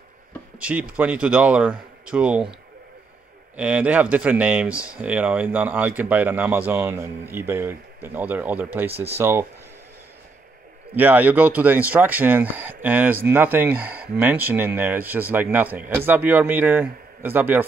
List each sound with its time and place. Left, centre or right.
0.6 s speech: centre
3.5 s speech: centre
8.9 s speech: right
9.2 s speech: centre
11.0 s speech: centre